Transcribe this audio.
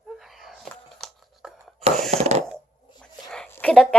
구독과.